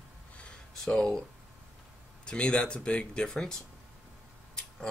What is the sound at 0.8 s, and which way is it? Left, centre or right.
Speech, centre.